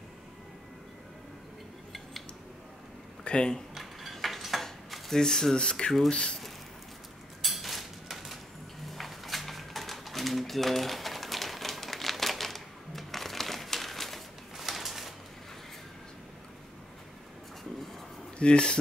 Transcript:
Okay, this is screws and this.